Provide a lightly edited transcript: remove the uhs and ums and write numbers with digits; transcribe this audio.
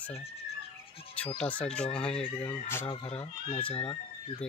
छोटा सा गांव है, एकदम हरा भरा नज़ारा देख।